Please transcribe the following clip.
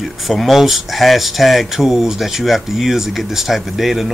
For most hashtag tools that you have to use to get this type of data,